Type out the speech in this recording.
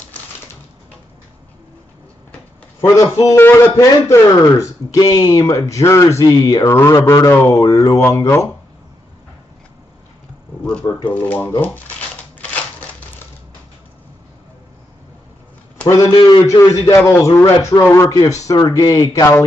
For the Florida Panthers, game jersey, Roberto Luongo. Roberto Luongo. For the New Jersey Devils, retro rookie of Sergei.